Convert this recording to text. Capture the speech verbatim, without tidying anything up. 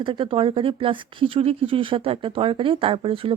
সাথে একটা তরকারি প্লাস খিচুড়ি, খিচুড়ির সাথে একটা তরকারি, তারপরে ছিল।